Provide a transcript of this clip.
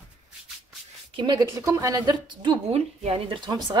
كما قلت لكم أنا درت deux boules، يعني درتهم صغار.